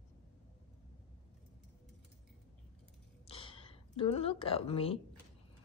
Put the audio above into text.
Don't look at me.